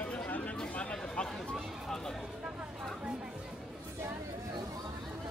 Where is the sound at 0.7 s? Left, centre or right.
Centre.